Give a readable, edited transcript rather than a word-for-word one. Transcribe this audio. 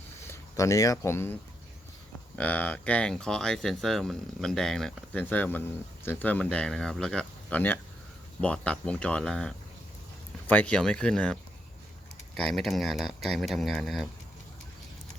ตอนนี้ก็ผม แกล้งเคาะไอ้เซนเซอร์มันแดงนะเซนเซอร์มันแดงนะครับ แล้วก็ตอนเนี้ย บอร์ดตัดวงจรแล้วฮะ ไฟเขียวไม่ขึ้นนะครับ ไกไม่ทำงานแล้วไกไม่ทำงานนะครับ